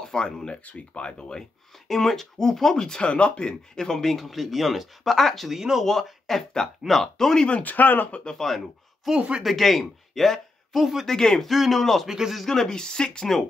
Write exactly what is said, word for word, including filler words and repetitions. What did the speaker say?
Final next week, by the way, in which we'll probably turn up in, if I'm being completely honest. But actually, you know what? F that. Nah, don't even turn up at the final. Forfeit the game, yeah? Forfeit the game, three nil loss, because it's going to be six nil.